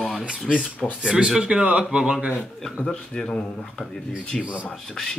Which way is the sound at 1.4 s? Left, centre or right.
Right.